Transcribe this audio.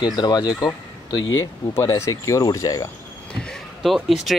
के दरवाजे को, तो ये ऊपर ऐसे की ओर उठ जाएगा। तो इस ट्रे।